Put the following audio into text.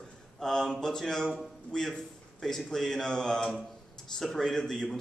But we have basically separated the Ubuntu.